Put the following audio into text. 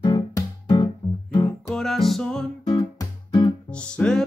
Y un corazón se